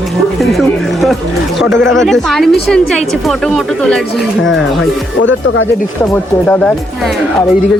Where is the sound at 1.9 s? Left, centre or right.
Centre.